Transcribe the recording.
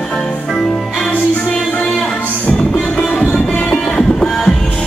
And she stands there singing for money.